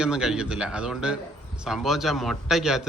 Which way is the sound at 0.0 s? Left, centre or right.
Centre.